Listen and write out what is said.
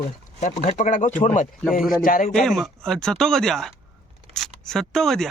घट पकडा गो, छोड मत. चार. ए, ಸತ್ತೋಗದ್ಯಾ? ಸತ್ತೋಗದ್ಯಾ?